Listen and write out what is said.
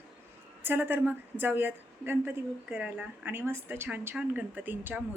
चला तर मग जाऊयात गणपती बुक करायला आणि मस्त छान छान गणपतींच्या.